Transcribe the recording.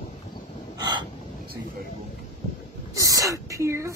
It's incredible. So beautiful.